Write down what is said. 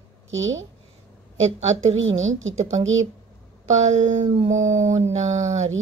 Okey. Artery ni kita panggil pulmonary.